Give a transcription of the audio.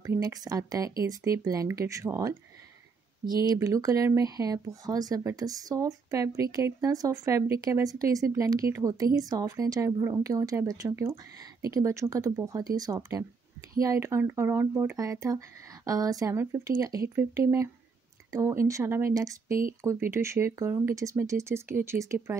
फिर नेक्स्ट आता है is the blanket shawl. ये ब्लू कलर में है, बहुत ज़बरदस्त सॉफ्ट फैब्रिक है, इतना सॉफ्ट फैब्रिक है। वैसे तो इसी ब्लैंकेट होते ही सॉफ्ट हैं, चाहे बड़ों के हों चाहे बच्चों के हों, लेकिन बच्चों का तो बहुत ही सॉफ्ट है। यह अराउंड अबाउट आया था 750 या 850 में। तो इंशाल्लाह मैं नेक्स्ट भी कोई वीडियो शेयर करूँगी जिसमें जिस जिस की चीज़ के प्राइस।